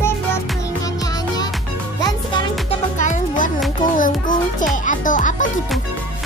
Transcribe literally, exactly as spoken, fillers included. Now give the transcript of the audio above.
Buat telinganya Anya. Dan sekarang kita bakalan buat lengkung-lengkung C atau apa gitu.